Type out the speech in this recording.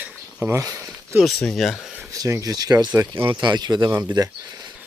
Ama dursun ya. Çünkü çıkarsak onu takip edemem bir de.